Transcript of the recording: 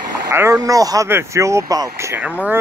I don't know how they feel about cameras.